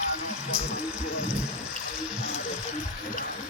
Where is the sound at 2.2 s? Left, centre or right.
Left.